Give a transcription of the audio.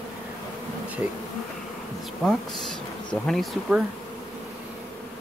Take this box. It's a honey super.